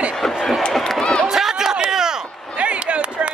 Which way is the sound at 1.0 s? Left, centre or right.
Left.